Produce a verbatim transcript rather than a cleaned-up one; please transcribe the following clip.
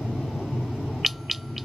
(no speech)